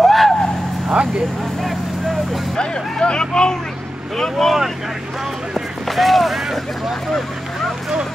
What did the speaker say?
I get it. Step over it. Jump over it.